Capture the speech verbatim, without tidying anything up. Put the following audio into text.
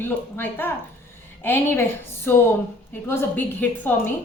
ಆಯಿತಾ? Anyway, so it was a big hit for me.